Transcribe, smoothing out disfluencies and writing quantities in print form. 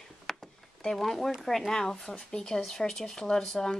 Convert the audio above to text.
They won't work right now because first you have to load a song.